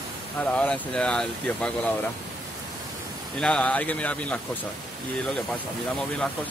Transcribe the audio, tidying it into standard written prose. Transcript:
Ahora enseñará el tío Paco la hora. Y nada, hay que mirar bien las cosas. Y es lo que pasa, miramos bien las cosas.